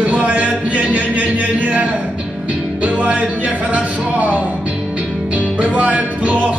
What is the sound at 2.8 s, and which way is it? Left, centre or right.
Speech, right.